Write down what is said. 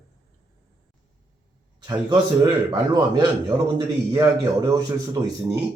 자, 이것을 말로 하면 여러분들이 이해하기 어려우실 수도 있으니